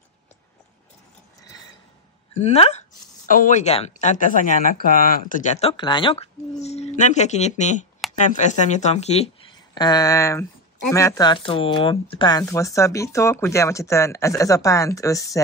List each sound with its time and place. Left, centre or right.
2.4 s speech: left